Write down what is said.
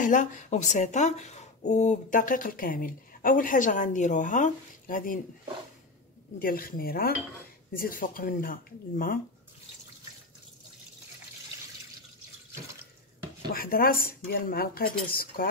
سهلة وبسيطة وبالدقيق الكامل. أول حاجة غنديروها، غادي ندير الخميره، نزيد فوق منها الماء، واحد راس ديال المعلقة ديال السكر.